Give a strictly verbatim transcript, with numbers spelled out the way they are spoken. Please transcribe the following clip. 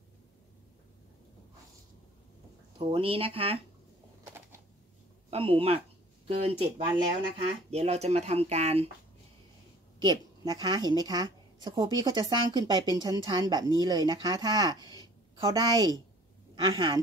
โถนี้นะคะ ป้าหมูหมักเกินเจ็ดวันแล้วนะคะเดี๋ยวเราจะมาทำการ เก็บนะคะเห็นไหมคะสโคปี้ก็จะสร้างขึ้นไปเป็นชั้นๆแบบนี้เลยนะคะถ้า เขาได้ อาหาร